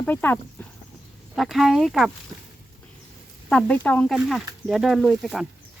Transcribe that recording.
ไปตัด ตะไคร้กับ ตัดใบตองกันค่ะ เดี๋ยวเดินลุยไปก่อน